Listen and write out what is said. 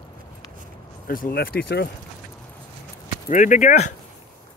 There's the lefty throw. Ready, big guy?